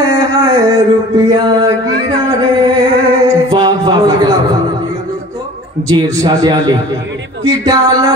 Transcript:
है रुपया गिरा रे। वाह वाह वाह। दोस्तों जी इरशाद अली। कि डाल।